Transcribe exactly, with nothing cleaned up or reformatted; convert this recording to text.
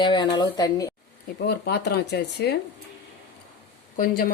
தேவையான அளவு தண்ணி. இப்போ ஒரு பாத்திரம் வச்சாச்சு. கொஞ்சமாக.